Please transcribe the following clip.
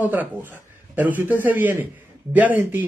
Otra cosa. Pero si usted se viene de Argentina,